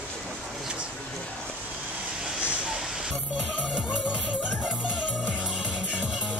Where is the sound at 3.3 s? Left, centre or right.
Right.